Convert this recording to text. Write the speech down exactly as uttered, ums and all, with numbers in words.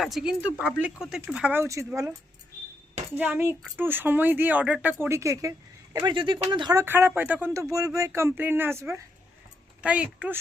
আছে, কিন্তু পাবলিক তো একটু ভাবা উচিত বলো, যে আমি একটু সময় দিয়ে অর্ডারটা করি কেকের। এবার যদি কোনো ধরো খারাপ হয় তখন তো বলবে, কমপ্লেন আসবে। তাই একটু।